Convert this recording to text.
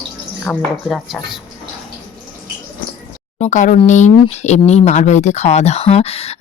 আমলকির আচার। কোনো কারণ নেই, এমনিই মার বাড়িতে খাওয়া দাওয়া।